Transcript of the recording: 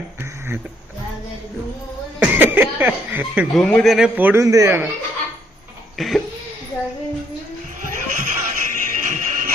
घागर घुमून. घुमू दे नाही, फोडून दे यांना.